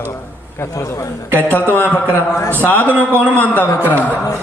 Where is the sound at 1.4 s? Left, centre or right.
Left.